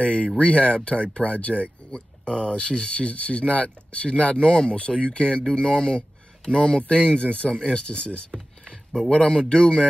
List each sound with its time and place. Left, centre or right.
0.0 s speech: left
1.9 s a sound: centre
2.3 s speech: left
9.3 s speech: left